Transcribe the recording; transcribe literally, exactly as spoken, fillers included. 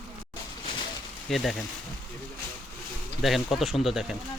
এ দেখেন, দেখেন কত সুন্দর দেখেন।